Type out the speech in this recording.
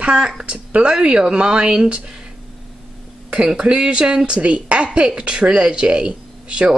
Packed, blow your mind conclusion to the epic trilogy. Sure.